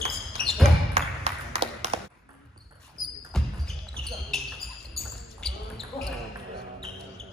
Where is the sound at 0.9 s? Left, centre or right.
Centre.